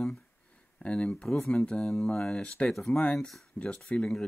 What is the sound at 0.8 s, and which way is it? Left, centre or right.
Speech, left.